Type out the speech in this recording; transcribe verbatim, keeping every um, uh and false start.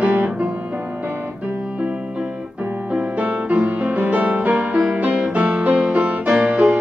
(no speech)